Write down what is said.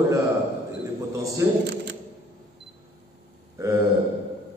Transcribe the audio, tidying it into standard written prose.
Le potentiel.